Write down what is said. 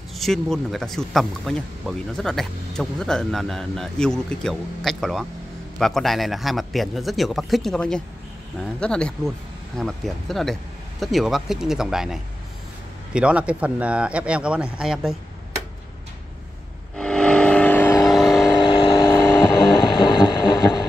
Chuyên môn là người ta sưu tầm các bác nhé, bởi vì nó rất là đẹp, trông rất là yêu cái kiểu cách của nó. Và con đài này là hai mặt tiền cho rất nhiều các bác thích nha các bác nhé. Đấy, rất là đẹp luôn, hai mặt tiền rất là đẹp, rất nhiều các bác thích những cái dòng đài này. Thì đó là cái phần FM các bác này, AM đây.